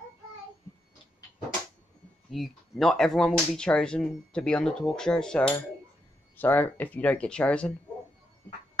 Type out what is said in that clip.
Not everyone will be chosen to be on the talk show, so sorry if you don't get chosen.